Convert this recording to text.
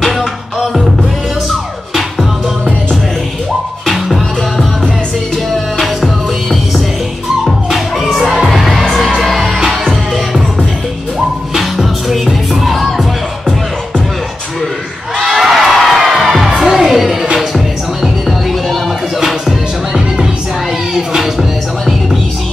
When I'm on the rails, I'm on that train. I got my passengers going insane. It's like that passengers and that propane. I'm screaming fire, fire, fire, fire, flame. Flame. In the bus pass. I'ma need a dolly with a llama 'cause I mustache. I'ma need a PCIe if I must pass. I'ma need a PC.